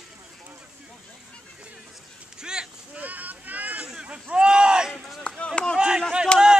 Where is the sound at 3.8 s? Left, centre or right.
Centre.